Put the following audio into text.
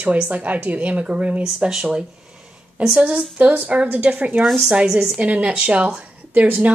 Toys like I do, amigurumi especially. And so those are the different yarn sizes in a nutshell. There's